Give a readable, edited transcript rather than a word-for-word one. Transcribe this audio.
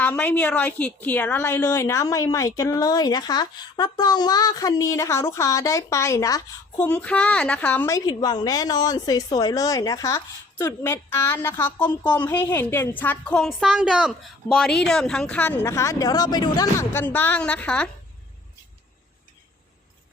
ไม่มีรอยขีดเขียนอะไรเลยนะ ใหม่ ๆ กันเลยนะคะ รับรองว่าคันนี้นะคะ ลูกค้าได้ไปนะ คุ้มค่านะคะ ไม่ผิดหวังแน่นอนสวยๆเลยนะคะ จุดเม็ดอาร์ตนะคะ กลมๆให้เห็นเด่นชัดโครงสร้างเดิม บอดี้เดิมทั้งคันนะคะ เดี๋ยวเราไปดูด้านหลังกันบ้างนะคะ